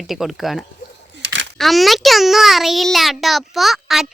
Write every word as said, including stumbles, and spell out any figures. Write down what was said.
വെട്ടി കൊടുക്കുകയാണ്. അമ്മയ്ക്കൊന്നും അറിയില്ല കേട്ടോ. അപ്പോൾ.